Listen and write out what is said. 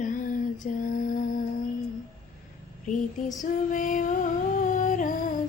ರಾಜ, ಪ್ರೀತಿಸುವೆ ಓ ರಾಜ.